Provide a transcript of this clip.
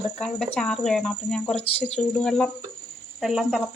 കൊടുക്കാം. ഇവിടെ ചാറ് വേണം. അപ്പം ഞാൻ കുറച്ച് ചൂടുവെള്ളം തിളപ്പിച്ച്.